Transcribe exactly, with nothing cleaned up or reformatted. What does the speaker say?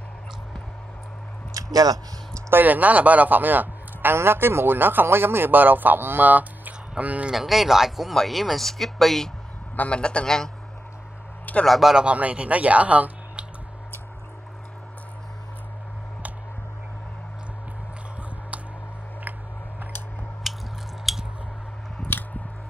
Đây là tuy là nó là bơ đậu phộng nhưng mà ăn nó cái mùi nó không có giống như bơ đậu phộng uh, um, những cái loại của Mỹ mình Skippy mà mình đã từng ăn. Cái loại bơ đậu phộng này thì nó dở hơn.